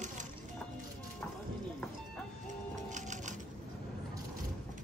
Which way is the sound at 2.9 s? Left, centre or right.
Right.